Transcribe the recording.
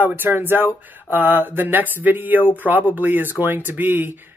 How it turns out. The next video probably is going to be